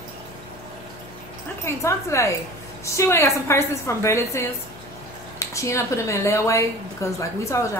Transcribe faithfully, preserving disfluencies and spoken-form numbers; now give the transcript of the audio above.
I can't talk today. She went and got some purses from Burlington's. She ended up putting them in layaway because, like we told y'all,